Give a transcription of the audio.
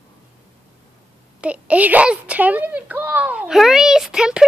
It has 10. Not even cold. Hurry, it's 10%.